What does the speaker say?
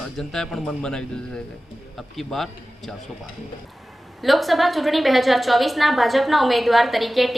જનતાએ પણ મન બનાવી દીધું છે કે અબકી બાર 400 પાર. લોકસભા ચૂંટણી 2024ના ભાજપના ઉમેદવાર તરીકે.